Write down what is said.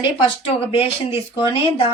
First ఒక basin తీసుకొని.